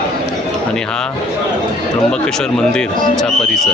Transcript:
आणि हा त्र्यंबकेश्वर मंदिरचा परिसर.